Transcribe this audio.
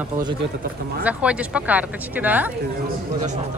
Положить в этот автомат. Заходишь по карточке, да? Ты кладешь в автомат.